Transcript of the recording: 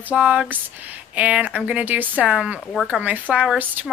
Vlogs, and I'm gonna do some work on my flowers tomorrow.